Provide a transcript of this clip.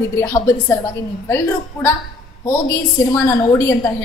ಇದ್ರಿ ಹಬ್ಬದ ಸಲುವಾಗಿ ನೀವೆಲ್ಲರೂ ಕೂಡ ಹೋಗಿ ಸಿನಿಮಾನ ನೋಡಿ ಅಂತ.